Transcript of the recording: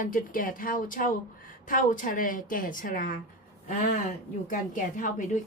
จนแก่เฒ่าเช่าเฒ่าชะแรแก่ชรา อยู่กันแก่เฒ่าไปด้วย